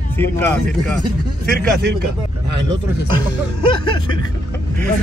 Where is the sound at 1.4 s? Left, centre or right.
Right.